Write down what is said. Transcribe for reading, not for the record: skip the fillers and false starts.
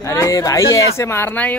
अरे भाई, ऐसे मारना ही।